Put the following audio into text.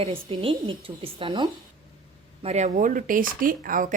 రెసిపీని మీకు చూపిస్తాను. మరి ఆ ఓల్డ్ టేస్టీ ఆవకాయ.